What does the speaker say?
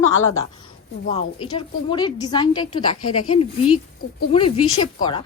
আলাদা। ওয়াও, এটার কোমরের ডিজাইনটা একটু দেখাই। দেখেন, ভি কোমরে ভি শেপ করা।